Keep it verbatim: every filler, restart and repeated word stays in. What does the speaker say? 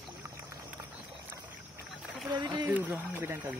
Apa tadi? Api udah kita.